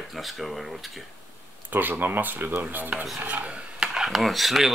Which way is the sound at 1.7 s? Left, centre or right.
Right.